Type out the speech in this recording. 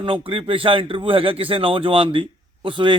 نوکری پیشہ انٹرویو ہیگا کسے نوجوان دی، اوہ سویر۔